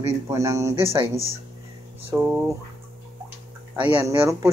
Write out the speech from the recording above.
Rin po ng designs. So, ayan, meron po.